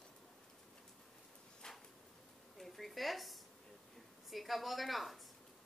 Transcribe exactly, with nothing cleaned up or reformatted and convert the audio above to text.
Any three fifths? See a couple other nods.